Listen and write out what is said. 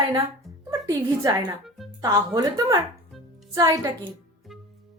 না, তোমার টিভি চাই না, তাহলে তোমার চাইটা কি?